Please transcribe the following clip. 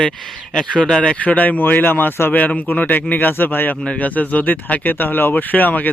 100টার 100টাই মহিলা মাছ হবে, এরকম কোনো টেকনিক আছে ভাই আপনার কাছে? যদি থাকে তাহলে অবশ্যই আমাকে।